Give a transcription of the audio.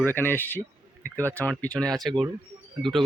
এখানে এসেছি। দেখতে পাচ্ছ আমার পিছনে আছে গরু দুটো।